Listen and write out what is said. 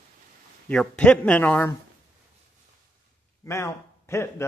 Your pitman arm mount,